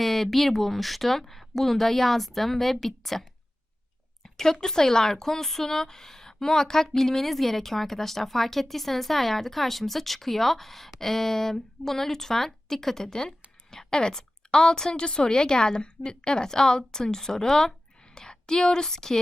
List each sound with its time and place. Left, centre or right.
0.0 s speech: centre
4.2 s a sound: centre
4.6 s a woman's voice: centre